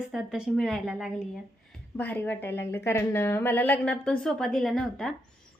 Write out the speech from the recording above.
असतात तशी मिळायला लागली आहे. भारी वाटायला लागलं, कारण मला लग्नात पण सोफा दिला नव्हता.